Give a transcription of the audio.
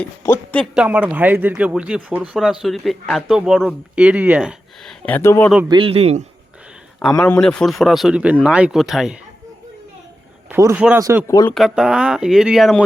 প্রত্যেকটা আমার ভাইদেরকে বলছি, ফুরফুরা শরীফে এত বড় এরিয়া, এত বড় বিল্ডিং আমার মনে ফুরফুরা শরীফে নাই কোথায়। ফুরফুরা শরীফ কলকাতা এরিয়ার মধ্যে।